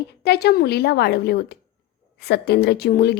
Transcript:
त्याच्या मुलीला वाढवले होते. सत्येंद्रची मुलगी.